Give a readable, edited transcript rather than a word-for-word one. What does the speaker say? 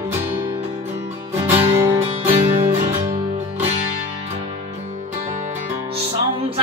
Sometimes.